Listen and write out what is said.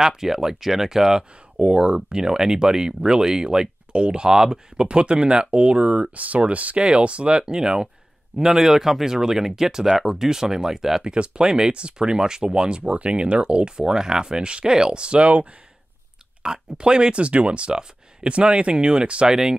Yet, like Jennika or, you know, anybody really, like Old Hob, but put them in that older sort of scale so that, you know, none of the other companies are really going to get to that or do something like that, because Playmates is pretty much the ones working in their old 4.5-inch scale. So Playmates is doing stuff. It's not anything new and exciting.